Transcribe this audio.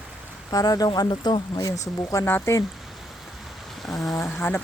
Para daw ano to. Ngayon, subukan natin. Hanap.